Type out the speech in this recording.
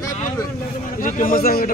तुझी किंमत सांगा.